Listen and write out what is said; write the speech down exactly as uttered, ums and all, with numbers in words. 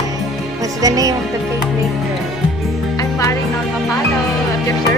What's the name of the cake maker? I'm Maring Norma Palo at your service.